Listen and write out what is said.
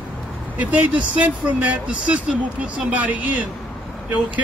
If they dissent from that, the system will put somebody in that will